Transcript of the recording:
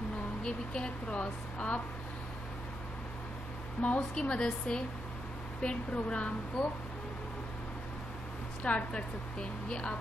No, ये भी क्या है, क्रॉस। आप माउस की मदद से पेंट प्रोग्राम को स्टार्ट कर सकते हैं। ये आप।